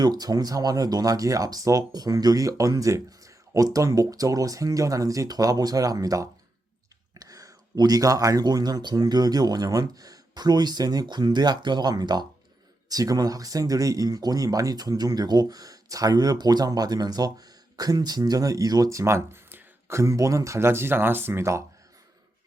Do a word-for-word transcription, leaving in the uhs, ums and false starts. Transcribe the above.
정상화를 논하기에 앞서 공교육이 언제, 어떤 목적으로 생겨나는지 돌아보셔야 합니다. 우리가 알고 있는 공교육의 원형은 프로이센의 군대학교라고 합니다. 지금은 학생들의 인권이 많이 존중되고 자유를 보장받으면서 큰 진전을 이루었지만 근본은 달라지지 않았습니다.